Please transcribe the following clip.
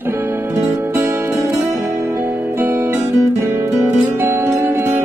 (no speech)